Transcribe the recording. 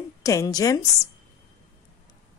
10 gems.